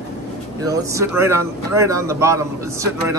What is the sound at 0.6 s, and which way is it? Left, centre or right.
Speech, centre.